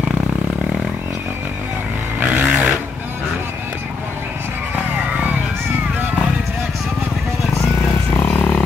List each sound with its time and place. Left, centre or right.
2.1 s vehicle: right
8.1 s vehicle: left
8.4 s vehicle: left